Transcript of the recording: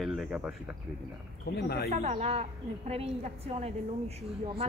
Delle capacità criminali. Come mai? È stata la premeditazione dell'omicidio, ma